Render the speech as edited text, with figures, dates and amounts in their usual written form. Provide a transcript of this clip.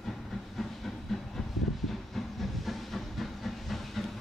(no speech)